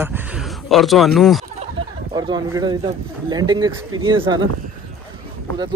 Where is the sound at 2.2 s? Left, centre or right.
Centre.